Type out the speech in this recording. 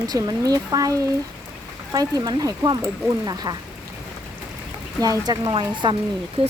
ที่มันมีไฟ ไฟที่มันให้ความอบอุ่นนะคะ ใหญ่จักหน่อยส่ำนี้คือ